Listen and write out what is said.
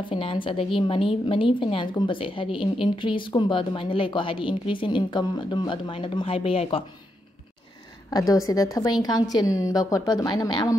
ꯐꯥꯏꯅꯥꯟꯁ ꯑꯗꯒꯤ ꯃꯅꯤ ꯐꯥꯏꯅꯥꯟꯁꯀꯨꯝꯕꯁꯦ ꯍꯥꯏꯗꯤ ꯏꯟꯀ꯭ꯔꯤꯁꯀꯨꯝꯕ ꯑꯗꯨꯃꯥꯏꯅ ꯂꯩꯀꯣ, ꯍꯥꯏꯗꯤ ꯏꯟꯀ꯭ꯔꯤꯁ ꯏꯟ ꯏꯟꯀꯝ ꯑꯗꯨꯝ ꯑꯗꯨꯃꯥꯏꯅ ꯑꯗꯨꯝ ꯍꯥꯏꯕ ꯌꯥꯏꯀꯣ꯫ ꯑꯗꯣ ꯁꯤꯗ ꯊꯕꯛ ꯏꯪꯈꯥꯡ ꯆꯤꯟꯕ ꯈꯣꯠꯄ ꯑꯗꯨꯃꯥꯏꯅ ꯃꯌꯥꯝ ꯑꯃ꯫